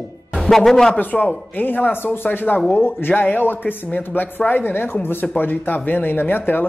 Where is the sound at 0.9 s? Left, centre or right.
Left.